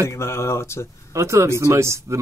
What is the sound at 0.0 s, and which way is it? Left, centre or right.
Speech, left.